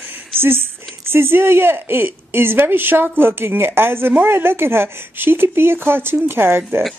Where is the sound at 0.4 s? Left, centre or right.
Right.